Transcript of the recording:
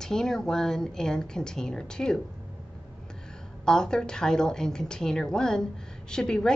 Container 1 and Container 2. Author title and Container 1 should be